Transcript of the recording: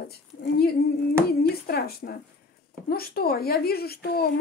Не страшно. Ну что, я вижу, что